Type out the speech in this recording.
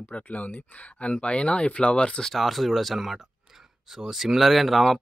ఇప్పుడు అట్లే ఉంది. అండ్ పైన ఈ ఫ్లవర్స్ స్టార్స్ చూడొచ్చు అనమాట. సో సిమిలర్గా రామ.